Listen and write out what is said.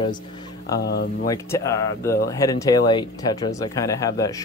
Like the head and taillight tetras that kind of have that